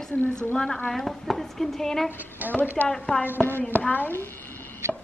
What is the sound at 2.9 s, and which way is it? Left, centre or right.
Speech, centre.